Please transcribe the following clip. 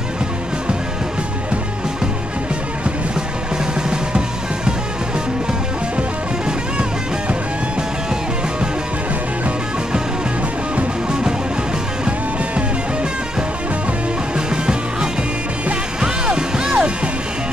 (no speech)